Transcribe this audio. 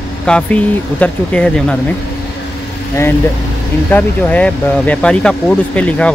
काफ़ी उतर चुके हैं देवनार में। एंड इनका भी जो है व्यापारी का कोड उस पर लिखा।